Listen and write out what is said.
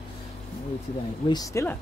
What are we today? We're still at